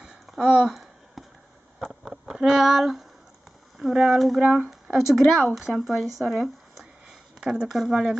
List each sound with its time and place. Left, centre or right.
0.0 s a sound: centre
3.8 s speech: centre
4.4 s speech: right
4.6 s speech: centre